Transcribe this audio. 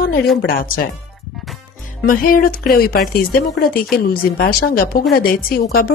Erion Braçe. Më herët, kreu i Partisë Demokratike Lulzim Basha nga Pogradeci u ka bërë.